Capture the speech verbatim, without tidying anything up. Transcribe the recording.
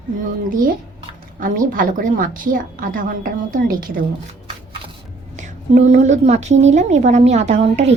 নুন দিয়ে আমি ভালো করে মাখিয়ে আধা ঘন্টার মতন রেখে দেবো। নুন হলুদ মাখিয়ে নিলাম। এবার আমি আধা ঘন্টা।